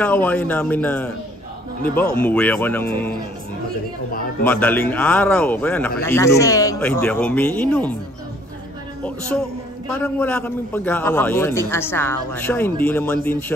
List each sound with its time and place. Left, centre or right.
0.0 s speech: centre
4.1 s a man's voice: left
4.5 s speech: centre
9.0 s a man's voice: centre